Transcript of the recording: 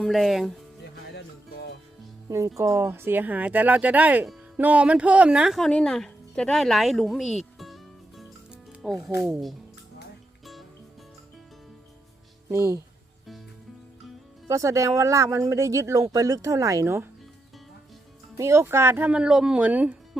แรง เสียหายแล้วหนึ่งกอ หนึ่งกอเสียหายแต่เราจะได้หนอมันเพิ่มนะคราวนี้นะจะได้หลายหลุมอีก โอ้โห นี่ ก็แสดงว่ารากมันไม่ได้ยึดลงไปลึกเท่าไหร่เนาะมีโอกาสถ้ามันลมเหมือน